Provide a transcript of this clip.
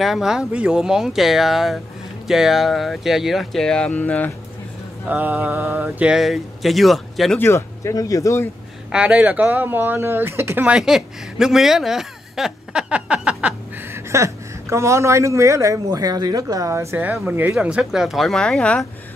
Nam hả? Ví dụ món chè chè chè gì đó, chè dừa, chè nước dừa, chè nước dừa tươi. À đây là có món cái máy nước mía nữa. Có món nói nước mía để mùa hè thì rất là sẽ, mình nghĩ rằng rất là thoải mái hả.